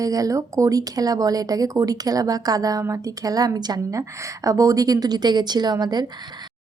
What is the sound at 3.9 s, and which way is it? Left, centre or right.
A woman's voice, right.